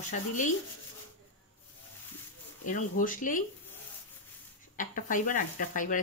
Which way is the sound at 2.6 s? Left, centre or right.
Left.